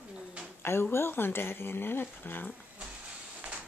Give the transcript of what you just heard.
I will when Daddy and Nana come out.